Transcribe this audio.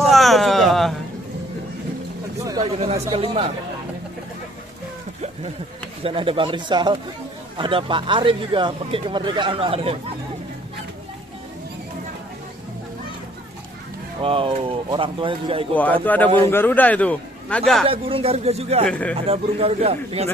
Wah. Sukhoi generasi kelima. Di sana ada Bang Rizal, ada Pak Arif juga, pakai kemerdekaan Pak Arif. Wow, orang tuanya juga ikut. Wah, itu ada burung Garuda itu. Naga. Ada burung Garuda juga. Ada burung Garuda dengan.